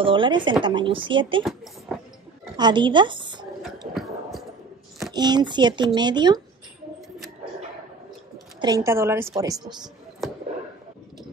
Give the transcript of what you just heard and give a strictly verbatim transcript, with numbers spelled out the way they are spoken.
Dólares en tamaño siete. Adidas en siete y medio, treinta dólares por estos.